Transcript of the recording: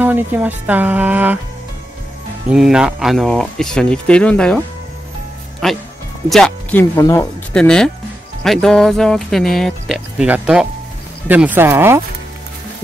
方に来ました。みんな、一緒に生きているんだよ。はい。じゃあ、金峰の方来てね。はい、どうぞ来てねって。ありがとう。でもさ、